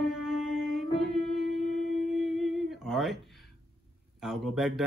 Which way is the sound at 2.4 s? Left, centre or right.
Centre.